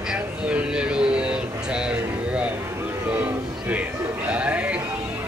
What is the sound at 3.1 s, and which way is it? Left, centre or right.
Music, centre.